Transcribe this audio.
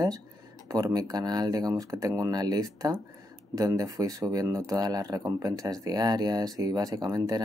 Por mi canal, digamos que tengo una lista donde fui subiendo todas las recompensas diarias y básicamente.